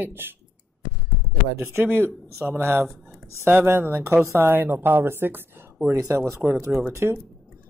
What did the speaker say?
If I distribute, so I'm going to have 7, and then cosine of pi over 6, we already said was square root of 3 over 2.